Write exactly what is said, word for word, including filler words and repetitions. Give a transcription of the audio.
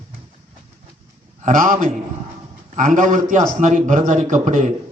राम आहे, अंगावरती असणारी भरजारी कपडे.